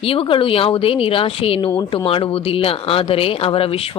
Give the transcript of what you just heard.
ಇವುಗಳು ಯಾವುದೇ ನಿರಾಶೆಯನ್ನು ಉಂಟು ಮಾಡುವುದಿಲ್ಲ, ಆದರೆ ಅವರ ವಿಶ್ವಾಸ.